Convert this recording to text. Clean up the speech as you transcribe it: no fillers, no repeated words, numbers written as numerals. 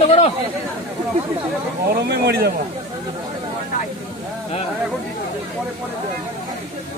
গরমে মরে যাবো।